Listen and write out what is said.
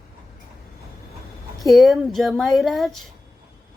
કેમ જમાઈરાજ?